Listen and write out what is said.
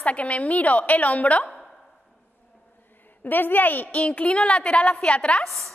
Hasta que me miro el hombro. Desde ahí, inclino lateral hacia atrás.